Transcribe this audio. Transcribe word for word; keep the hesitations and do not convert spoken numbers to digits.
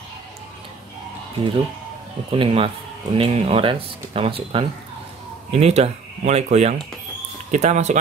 Biru, oh, kuning, maaf, kuning orange kita masukkan. Ini udah mulai goyang. Kita masukkan.